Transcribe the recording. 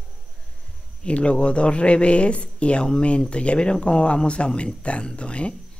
Y luego 2 revés y aumento. Ya vieron cómo vamos aumentando, ¿eh?